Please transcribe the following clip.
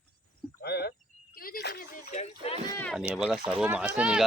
आणि हे बघा, सर्व मासे निघाले.